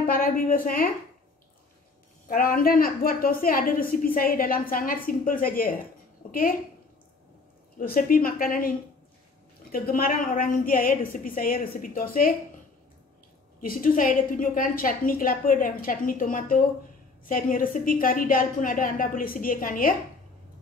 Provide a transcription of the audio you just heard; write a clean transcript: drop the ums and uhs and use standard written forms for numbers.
Para viewers eh. Kalau anda nak buat tosai, ada resipi saya dalam, sangat simple saja. Okey. Resepi makanan ini kegemaran orang India ya, resepi saya, resepi tosai. Di situ saya ada tunjukkan chutney kelapa dan chutney tomato. Saya punya resepi kari dal pun ada, anda boleh sediakan ya.